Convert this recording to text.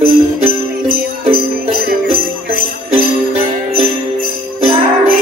(no speech)